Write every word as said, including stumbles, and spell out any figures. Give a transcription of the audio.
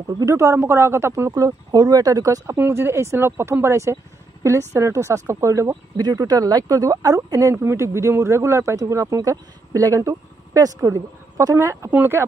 ভিডিঅ'টো আৰম্ভ কৰাৰ আগত আপোনালোকলৈ সৰু এটা ৰিকুৱেষ্ট, আপোনালোক যদি এই চেনেলত প্ৰথমবাৰ আহিছে, প্লিজ চেনেলটো ছাবস্ক্ৰাইব কৰি ল'ব, ভিডিঅ'টো এটা লাইক কৰি দিব আৰু এনে ইনফৰ্মেটিভ ভিডিঅ' মোৰ ৰেগুলাৰ পাই থাকিবলৈ আপোনালোকে বেল আইকনটো প্ৰেছ কৰি দিব। প্ৰথমে আপোনালোকে।